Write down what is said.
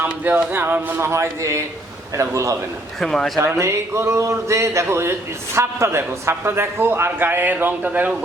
নাম দেওয়া যায়, আমার মনে হয় যে এটা ভুল হবে না। মাশাআল্লাহ। কারণ এই গরুর যে দেখো সাপটা দেখো, সাপটা দেখো আর গায়ের রংটা দেখো।